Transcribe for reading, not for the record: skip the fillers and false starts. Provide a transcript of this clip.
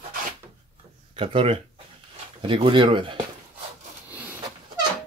Который регулирует.